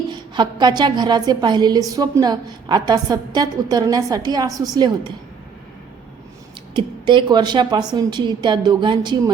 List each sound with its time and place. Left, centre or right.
0.1 s a woman's voice: centre
6.7 s a woman's voice: right